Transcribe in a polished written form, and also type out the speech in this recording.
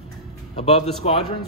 Above the squadrons,